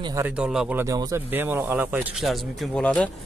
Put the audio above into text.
Xaridorlar bo'ladigan bo'lsa, bemalol aloqaga chiqishlaringiz mumkin bo'ladi.